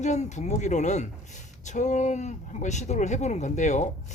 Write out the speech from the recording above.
분무기로는 처음 한번 시도를 해보는 건데요.